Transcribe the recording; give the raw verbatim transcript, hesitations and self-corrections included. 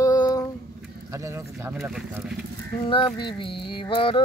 খালি আর অত ঝামেলা করতে হবে না। না বিবি বড়।